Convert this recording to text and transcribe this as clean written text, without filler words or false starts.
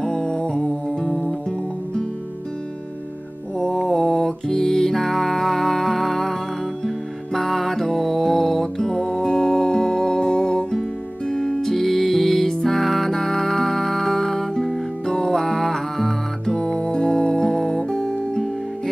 大きな窓と小さなドアと。